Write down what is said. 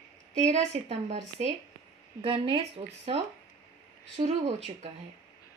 13 सितंबर से गणेश उत्सव शुरू हो चुका है।